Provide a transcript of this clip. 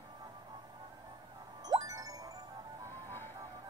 (no speech)